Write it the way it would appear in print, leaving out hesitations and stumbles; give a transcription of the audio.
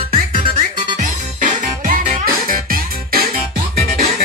Wala na?